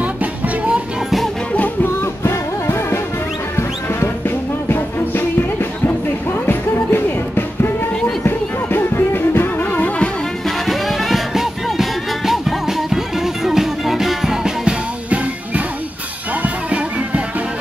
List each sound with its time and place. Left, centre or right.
0.0 s music: right
2.0 s music: left
4.6 s music: left
10.7 s music: centre
16.4 s music: right